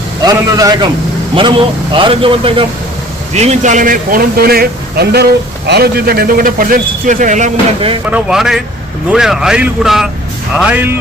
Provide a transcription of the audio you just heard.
ఆనందదాయకం. మనము ఆరోగ్యవంతంగా జీవించాలనే కోణంతోనే అందరూ ఆలోచించండి. ఎందుకంటే ప్రజెంట్ సిచ్యువేషన్ ఎలా ఉందంటే మనం వాడే నూనె ఆయిల్ కూడా ఆయిల్.